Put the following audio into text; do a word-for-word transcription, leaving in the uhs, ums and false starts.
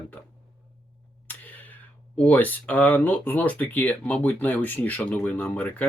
Ось, а, ну, знову ж таки, мабуть, найгучніша новина американська.